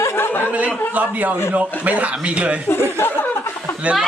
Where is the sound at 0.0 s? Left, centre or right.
Left.